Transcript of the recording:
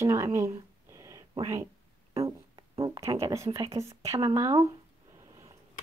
You know what I mean? Right. Oh, can't get this in focus. Chamomile.